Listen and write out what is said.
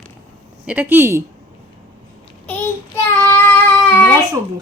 এটা কি? এইটা। বসো।